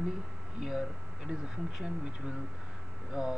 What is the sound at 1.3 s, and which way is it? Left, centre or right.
Speech, centre.